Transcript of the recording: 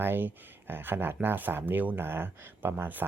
ขนาดหน้า 3 นิ้วหนาประมาณ